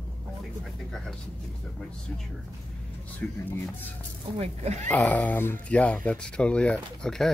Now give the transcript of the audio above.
I think I have some things that might suit your needs. Oh my god. Yeah, that's totally it. Okay.